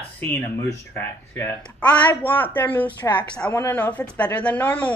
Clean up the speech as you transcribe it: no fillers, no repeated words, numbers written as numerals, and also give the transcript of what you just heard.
Seen a Moosetracks yet. I want their Moosetracks. I want to know if it's better than normal